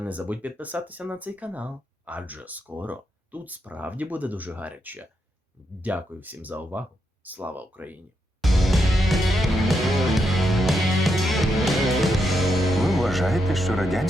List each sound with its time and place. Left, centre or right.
0.0 s speech: right
8.4 s music: centre